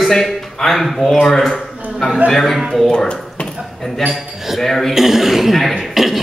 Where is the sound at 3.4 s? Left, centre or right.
Left.